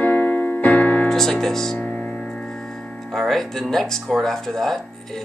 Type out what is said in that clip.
Just like this. Alright, the next chord after that